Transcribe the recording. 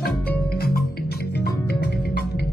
(no speech)